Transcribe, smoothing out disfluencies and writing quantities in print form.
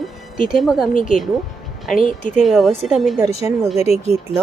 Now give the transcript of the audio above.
तिथे मग आम्ही गेलो आणि तिथे व्यवस्थित आम्ही दर्शन वगैरे घेतलं.